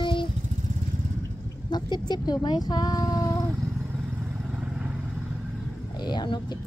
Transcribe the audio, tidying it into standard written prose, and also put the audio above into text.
นกจิ๊บจิ๊บอยู่ไหมคะ ไปแล้วนกจิ๊บ